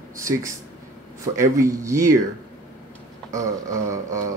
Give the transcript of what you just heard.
Six for every year.